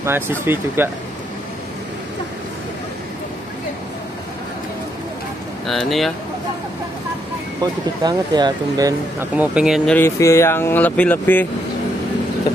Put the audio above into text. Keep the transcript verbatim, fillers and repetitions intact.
Mahasiswi juga. Nah ini ya. Kok dikit banget ya tumben. Aku mau pengen review yang lebih-lebih.